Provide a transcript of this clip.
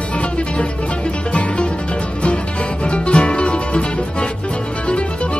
(no speech)